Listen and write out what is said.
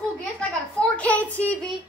Cool gift. I got a 4K TV.